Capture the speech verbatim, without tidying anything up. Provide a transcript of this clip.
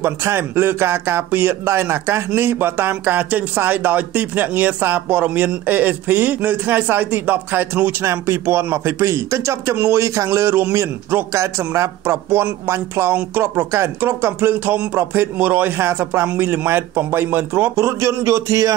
បន្ថែមលើការការពារដែនអាកាសនេះបើតាមការចេញផ្សាយដោយទីភ្នាក់ងារសារព័ត៌មាន A S P នៅថ្ងៃសៅរ៍ទីដប់ខែធ្នូឆ្នាំពីរពាន់ម្ភៃពីរ។ កញ្ចប់ជំនួយខាងលើរួមមានរ៉ុកែតសម្រាប់ប្រព័ន្ធបាញ់ផ្លោងគ្រាប់រ៉ុកែត គ្រាប់កាំភ្លើងធំប្រភេទមួយរយហាសិបប្រាំមីលីម៉ែត្រប្រាំបីម៉ឺនគ្រាប់ រថយន្តយោធា